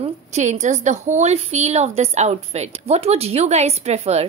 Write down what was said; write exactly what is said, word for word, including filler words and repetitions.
Changes the whole feel of this outfit. What would you guys prefer?